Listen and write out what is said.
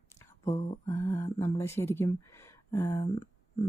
അപ്പോൾ നമ്മളെ ശരിക്കും.